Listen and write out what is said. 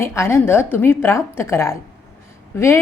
आनंद तुम्ही प्राप्त कराल. वेळ.